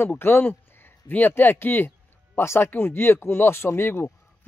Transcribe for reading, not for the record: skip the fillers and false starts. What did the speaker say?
Pernambucano. Vim até aqui passar aqui um dia com o nosso amigo.